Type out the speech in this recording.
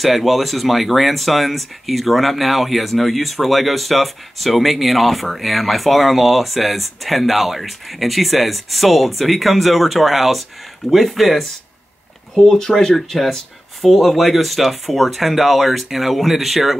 Said, well, this is my grandson's. He's grown up now. He has no use for Lego stuff, so make me an offer. And my father-in-law says $10. And she says, sold. So he comes over to our house with this whole treasure chest full of Lego stuff for $10, and I wanted to share it.